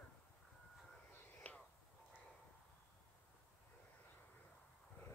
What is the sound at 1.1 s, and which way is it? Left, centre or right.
Whispering, left.